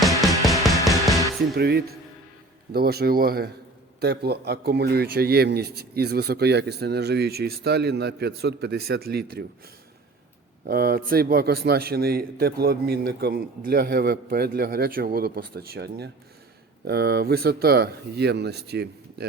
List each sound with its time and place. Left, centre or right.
0.0 s music: centre
1.4 s a man's voice: right
10.7 s a man's voice: right